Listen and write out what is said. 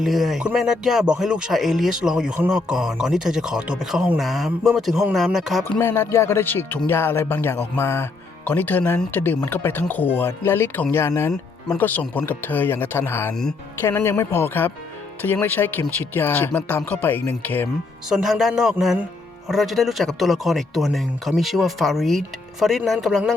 รื่อยๆ คุณแม่นัดย่าบอกให้ลูกชายเอเลียสรออยู่ข้างนอกก่อน ก่อนที่เธอจะขอตัวไปเข้าห้องน้ำเมื่อมาถึงห้องน้ำนะครับ คุณแม่นัดย่าก็ได้ฉีกถุงยาอะไรบางอย่างออกมา ก่อนที่เธอนั้นจะดื่มมันเข้าไปทั้งขวด และฤทธิ์ของยานั้นมันก็ส่งผลกับเธออย่างกระทันหัน แค่นั้นยังไม่พอครับ เธอยังได้ใช้เข็มฉีดยาฉีดมันตามเข้าไปอีกหนึ่งเข็ม ส่วนทางด้านนอกนั้น เราจะได้รู้จักกับตัวละครอีกตัวหนึ่ง เขามีชื่อว่าฟาริด ฟาริดนั้นกำลังนั่ง